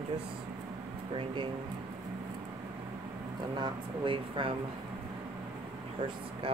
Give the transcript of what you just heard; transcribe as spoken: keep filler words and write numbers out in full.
Just bringing the knots away from her scalp.